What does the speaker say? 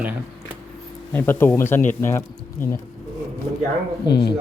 นะครับ ให้ประตูมันสนิทนะครับ นี่นะ มันยั้ง อืม